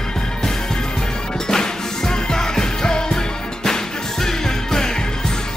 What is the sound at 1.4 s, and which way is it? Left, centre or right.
Music, left.